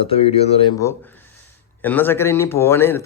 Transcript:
ഇന്നത്തെ വീഡിയോ എന്ന് പറയുമ്പോൾ എന്നാ ചക്കര ഇനി പോവാനേ.